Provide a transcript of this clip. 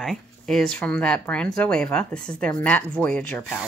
Is from that brand Zoeva. This is their Matte Voyager palette.